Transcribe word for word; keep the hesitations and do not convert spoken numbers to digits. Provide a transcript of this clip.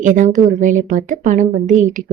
ஏதாவது ஒரு வேலை பார்த்து பணம் வந்து ஈட்டி.